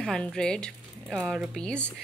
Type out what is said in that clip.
100 rupees.